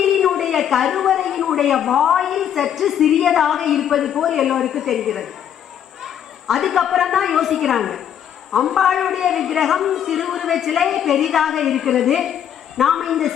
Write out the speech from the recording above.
கோயிலினுடைய கருவறையினுடைய வாயில் சற்று சிறியதாக இருப்பது போல் எல்லோருக்கும் தெரிகிறது. அதுக்கப்புறம் தான் யோசிக்கிறாங்க, அம்பாளுடைய விக்கிரகம் திருவுருவ சிலை பெரிதாக இருக்கிறது, நாம இந்த